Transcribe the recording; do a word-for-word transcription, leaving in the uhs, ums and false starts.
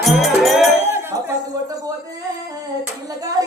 చప్పట్లు కొట్టపోతే పిల్లగాడి.